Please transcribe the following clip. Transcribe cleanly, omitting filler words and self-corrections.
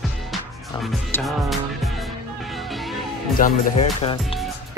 I'm done. I'm done with the haircut.